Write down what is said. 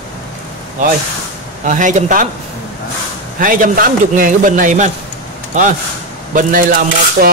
Rồi 280 ngàn cái bình này mà anh. Bình này là một.